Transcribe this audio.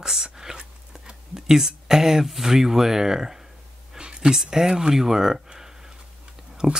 Is everywhere. Is everywhere. Looks